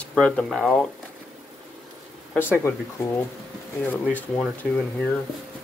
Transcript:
Spread them out. I just think it would be cool. You have at least one or two in here.